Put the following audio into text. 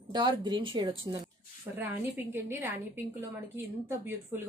Dark green shade వచ్చిందండి. రాణి pink అండి. రాణి pink లో మనకి ఇంత బ్యూటిఫుల్.